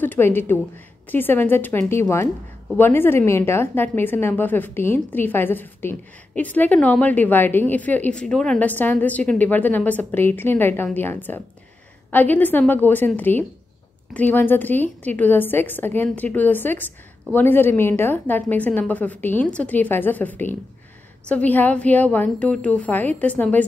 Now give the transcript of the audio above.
So 22. 3 sevens are 21. 1 is a remainder, that makes a number 15. 3 fives are 15. It's like a normal dividing. If you don't understand this, you can divide the number separately and write down the answer. Again, this number goes in 3. 3 ones are 3, 3 twos are 6. Again, 3 twos are 6. 1 is a remainder, that makes a number 15. So 3 fives are 15. So we have here 1, 2, 2, 5. This number is